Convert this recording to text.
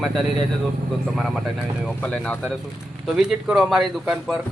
ચાલી રહ્યા છે દોસ્તો, તો તમારા માટે નવી નવી ઓફર લઈને આવતા રહીશું. તો વિઝિટ કરો અમારી દુકાન પર.